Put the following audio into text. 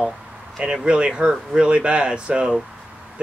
And it really hurt really bad. So.